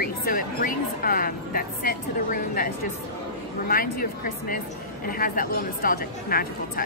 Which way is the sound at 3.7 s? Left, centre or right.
Left.